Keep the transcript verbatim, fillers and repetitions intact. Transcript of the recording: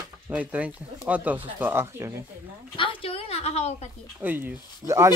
No hay treinta. Otro esto ah, yo. Ah, yo na ajá. Ay, Dios.